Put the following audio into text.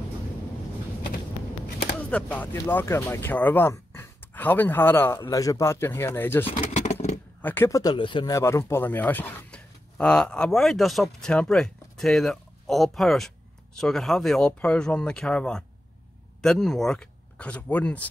This is the battery locker in my caravan. Haven't had a leisure battery in here in ages. I could put the Luther in there, but I don't bother me out. I wired this up temporary to the Allpowers, so I could have the Allpowers run the caravan. Didn't work because it wouldn't.